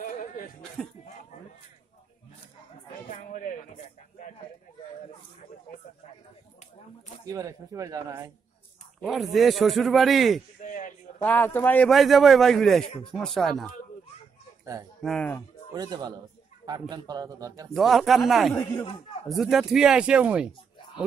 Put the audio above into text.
কি বারে শ্বশুর বাড়ি যাও নাই? ওর যে শ্বশুর বাড়ি তা তোমার এবাই যাবো, এবাই ঘুরে আসবো, সমস্যা হয় না। হ্যাঁ, ওটাই তো ভালো। শার্ট প্যান্ট পরার তো দরকার দরকার নাই, জুতা থুয়ে আসে ওই।